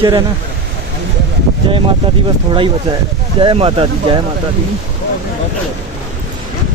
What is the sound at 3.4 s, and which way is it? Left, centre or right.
Speech, right.